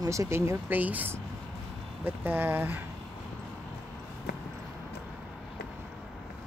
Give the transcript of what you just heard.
Is it in your place? But